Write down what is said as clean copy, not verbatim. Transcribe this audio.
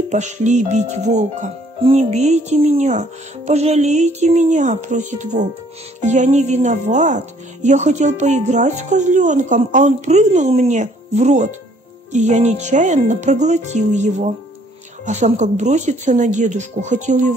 Пошли бить волка. «Не бейте меня, пожалейте меня», — просит волк. «Я не виноват, я хотел поиграть с козленком, а он прыгнул мне в рот, и я нечаянно проглотил его». А сам как бросится на дедушку, хотел его.